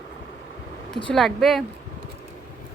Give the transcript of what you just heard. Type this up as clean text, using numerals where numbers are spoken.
কিছু লাগবে?